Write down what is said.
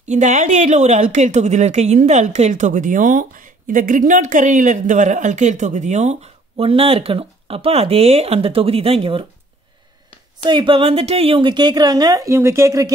இந்த ஆல்டிஹைடில் ஒரு அல்கைல் தொகுதியில் இருக்க இந்த அல்கைல் தொகுதியும் இந்த கிரிக்னார்ட் கரணியிலிருந்து வர அல்கைல் தொகுதியும் ஒன்றா இருக்கணும். அப்போ அதே அந்த தொகுதி தான் இங்கே வரும். ஸோ இப்போ வந்துட்டு இவங்க கேட்குறாங்க, இவங்க கேட்குற